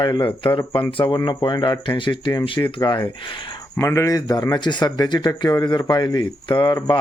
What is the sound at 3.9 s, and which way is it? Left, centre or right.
Speech, left.